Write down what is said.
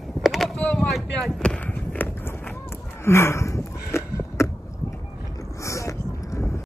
Ёб твою мать, блядь.